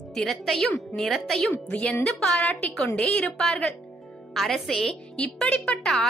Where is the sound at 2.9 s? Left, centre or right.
Centre.